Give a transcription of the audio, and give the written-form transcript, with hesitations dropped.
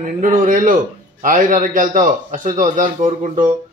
నిండు నూరేళ్ళు ఆయురారోగ్యాలతో అశ్వతో వద్దాలని కోరుకుంటూ.